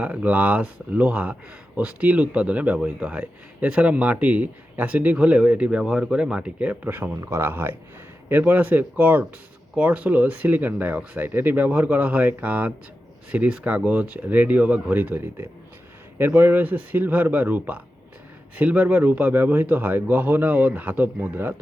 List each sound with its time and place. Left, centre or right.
0.0 s speech: centre